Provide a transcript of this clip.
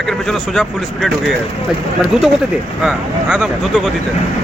পেছনে সোজা ফুল স্পিডে ঢুকে গেছে। মানে দ্রুত গতিতে? হ্যাঁ, একদম দ্রুত গতিতে।